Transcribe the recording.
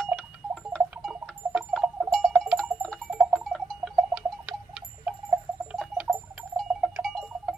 (no speech)